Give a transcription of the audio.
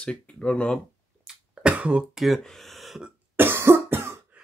Cyklarna. Och.